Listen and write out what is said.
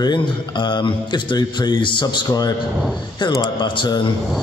If do, please subscribe, hit the like button.